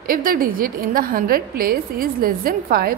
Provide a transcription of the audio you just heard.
If the digit in the 100 place is less than 5,